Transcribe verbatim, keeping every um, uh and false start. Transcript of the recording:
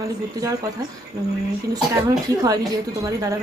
আমাদের ঘুরতে যাওয়ার কথা, কিন্তু সেটা এখনও ঠিক হয়নি, যেহেতু তোমাদের দাদা।